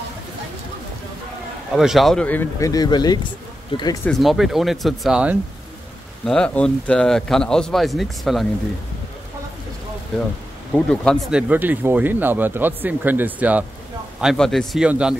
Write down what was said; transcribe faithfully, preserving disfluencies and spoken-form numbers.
Aber schau, du, wenn, wenn du überlegst, du kriegst das Moped ohne zu zahlen, ne, und äh, kann Ausweis, nichts verlangen die. Ja. Gut, du kannst nicht wirklich wohin, aber trotzdem könntest ja einfach das hier und dann.